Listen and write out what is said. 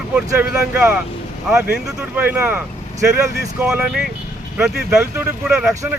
పొడిచే విధంగా ఆ నిందితుడి పైన చర్యలు తీసుకోవాలని, ప్రతి దళితుడికి కూడా రక్షణ.